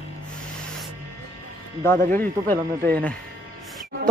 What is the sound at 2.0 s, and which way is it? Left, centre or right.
Speech, right.